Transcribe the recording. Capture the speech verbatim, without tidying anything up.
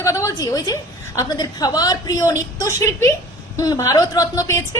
কথা বলছি? ওই যে আপনাদের সবার প্রিয় নৃত্যশিল্পী, হুম, ভারত রত্ন পেয়েছে।